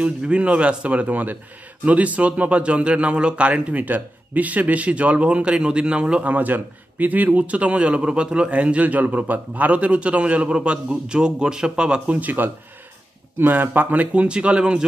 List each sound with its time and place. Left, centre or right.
0.0 s a man's voice: right
6.3 s a man's voice: right
12.2 s a man's voice: right